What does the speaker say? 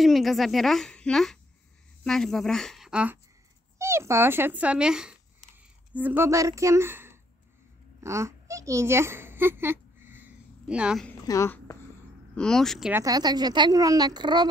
Mi go zabiera. No, masz bobra. O. I poszedł sobie z boberkiem. O, i idzie. No, o. Muszki latają, także tak wygląda krowa.